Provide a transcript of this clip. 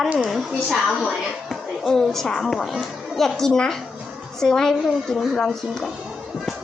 มีฉาหมวยอ่ะ เออฉาหมวย อยากกินนะ ซื้อมาให้เพื่อนกินลองชิมก่อน